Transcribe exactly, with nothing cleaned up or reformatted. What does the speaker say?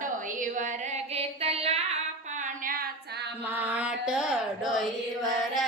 डोईवर घेतला पाण्याचा माठ, डोईवर.